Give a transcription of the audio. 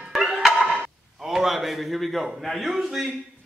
All right, baby, here we go. Now, usually